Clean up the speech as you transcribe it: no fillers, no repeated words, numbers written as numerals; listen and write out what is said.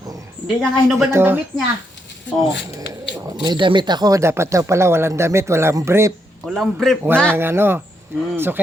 Hindi niya nga hinubad ang damit niya. Oh, May damit ako, dapat daw pala walang damit, walang brief, walang brief na. walang ano. So.